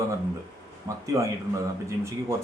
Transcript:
വന്നിട്ടുണ്ട്. മത്തി വാങ്ങിയിട്ടുണ്ട്. അപ്പോൾ ജിംഷിക്ക് കുറച്ച്.